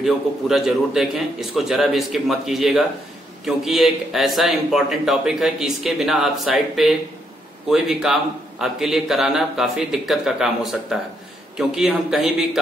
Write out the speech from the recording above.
Video को पूरा जरूर देखें, इसको जरा भी स्किप मत कीजिएगा, क्योंकि ये एक ऐसा इंपॉर्टेंट टॉपिक है कि इसके बिना आप साइट पे कोई भी काम आपके लिए कराना काफी दिक्कत का काम हो सकता है। क्योंकि हम कहीं भी